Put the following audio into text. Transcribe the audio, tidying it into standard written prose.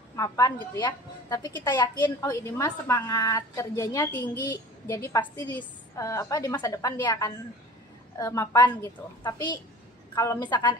Mapan gitu ya. Tapi kita yakin, oh ini mah semangat kerjanya tinggi, jadi pasti di masa depan dia akan mapan gitu. Tapi kalau misalkan